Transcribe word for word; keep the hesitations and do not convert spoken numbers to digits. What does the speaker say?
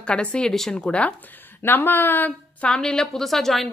கடைசி எடிஷன் கூட. நம்ம ஃபேமிலியில் புதுசாக ஜாயின்.